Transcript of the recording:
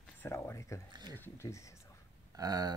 Assalamu alaikum. Introduce yourself.